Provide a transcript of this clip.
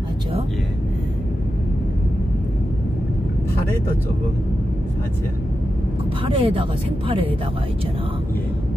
맞죠? 예. 파래도 조금 사지야. 그 파래에다가 생파래에다가 있잖아. 예.